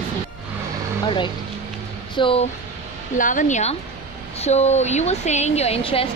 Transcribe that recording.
All right. So, Lavanya, so you were saying your interest